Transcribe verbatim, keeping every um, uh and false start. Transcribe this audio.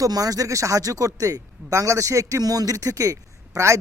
মানুষদেরকে সাহায্য করতে বাংলাদেশে একটি মন্দির থেকে প্রায়।